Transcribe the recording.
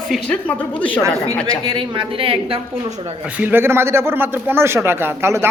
Fixed rate মাত্র 2500 টাকা। আচ্ছা, ফিলব্যাকের এই মাদিরা একদম 1500 টাকা। আর ফিলব্যাকের মাদিটা পর মাত্র 1500 টাকা। তাহলে দাম।